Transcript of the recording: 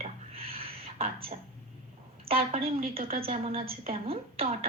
আচ্ছা, তারপরে মৃতটা যেমন আছে তেমন, তটা।